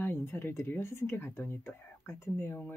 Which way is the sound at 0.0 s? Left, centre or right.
Left.